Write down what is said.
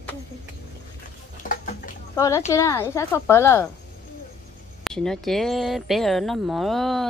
Cô đó chứ nè, sao không bở lờ. Chỉ nó chế bé là nó mỏ.